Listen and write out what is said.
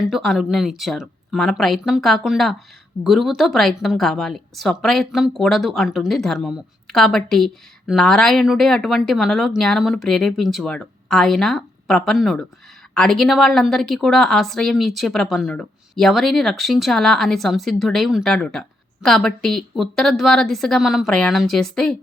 అంటూ అనుజ్ఞనిచ్చారు. మన ప్రయత్నం కాకుండా గురువుతో ప్రయత్నం కావాలి. స్వప్రయత్నం కూడదు అంటుంది ధర్మము. కాబట్టి నారాయణుడే అటువంటి మనలో జ్ఞానమును ప్రేరేపించువాడు. ఆయన ప్రపన్నుడు. అడిగిన వాళ్ళందరికీ కూడా ఆశ్రయం ఇచ్చే ప్రపన్నుడు. ఎవరిని రక్షించాలా అని సంసిద్ధుడై ఉంటాడుట. కాబట్టి ఉత్తర ద్వార దిశగా మనం ప్రయాణం చేస్తే.